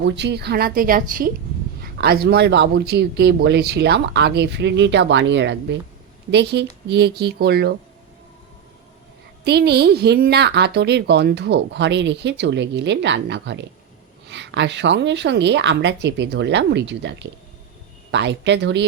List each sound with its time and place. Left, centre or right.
0.0 s a woman's voice: right
9.4 s a woman's voice: right